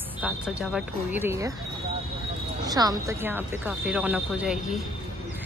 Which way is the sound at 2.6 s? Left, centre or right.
Centre.